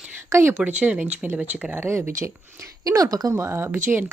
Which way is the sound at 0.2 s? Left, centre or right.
Right.